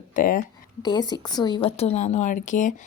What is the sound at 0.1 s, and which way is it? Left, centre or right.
Speech, left.